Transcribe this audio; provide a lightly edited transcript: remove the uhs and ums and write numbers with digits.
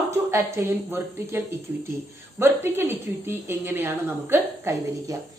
To attain vertical equity? Vertical equity എങ്ങനെയാണ് നമുക്ക് കൈവരിക്കുക?